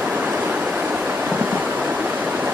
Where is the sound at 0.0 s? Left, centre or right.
Right.